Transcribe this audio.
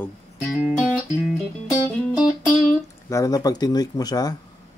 Lalo na pag tinweak mo siya.